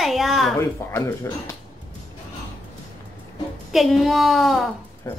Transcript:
嚟啊！又可以反佢出嚟。勁喎！